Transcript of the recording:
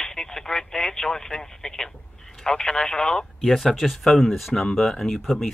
It's a great day. Joycelyn speaking. How can I help? Yes, I've just phoned this number and you put me